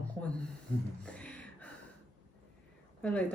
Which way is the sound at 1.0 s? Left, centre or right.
Centre.